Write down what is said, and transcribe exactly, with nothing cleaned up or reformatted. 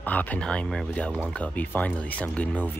Oppenheimer, we got one copy. Finally, some good movie.